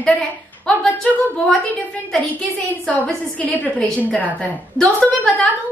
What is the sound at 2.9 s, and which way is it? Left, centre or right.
A woman's voice, left.